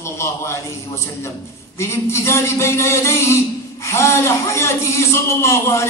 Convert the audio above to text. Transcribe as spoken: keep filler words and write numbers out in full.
الله عليه وسلم بالامتثال بين يديه حال حياته صلى الله عليه.